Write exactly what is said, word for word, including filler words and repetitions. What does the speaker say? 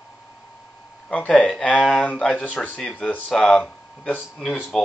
Okay, and I just received this, uh, this news bulletin.